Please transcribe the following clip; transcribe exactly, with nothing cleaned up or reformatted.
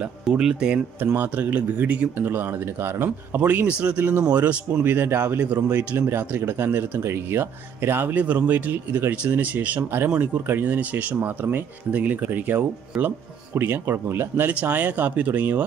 ചൂടിൽ തേൻ തന്മാത്രകൾ വിഘടിക്കും എന്നുള്ളതാണ് ഇതിന് കാരണം. അപ്പോൾ ഈ മിശ്രിതത്തിൽ നിന്നും ഓരോ സ്പൂൺ വീതം രാവിലെ വെറും വയറ്റിലും രാത്രി കിടക്കാൻ നേരത്തും കഴിക്കുക. രാവിലെ വെറും വയറ്റിൽ ഇത് കഴിച്ചതിന് ശേഷം അരമണിക്കൂർ കഴിഞ്ഞതിന് ശേഷം മാത്രമേ എന്തെങ്കിലും കഴിക്കാവൂ. വെള്ളം കുടിക്കാൻ കുഴപ്പമില്ല. എന്നാലും ചായ, കാപ്പി തുടങ്ങിയവ.